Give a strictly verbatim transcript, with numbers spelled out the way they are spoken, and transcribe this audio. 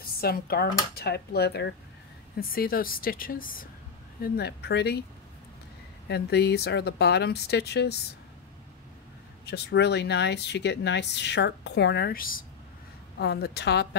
Some garment type leather. And see those stitches? Isn't that pretty? And these are the bottom stitches. Just really nice. You get nice sharp corners on the top.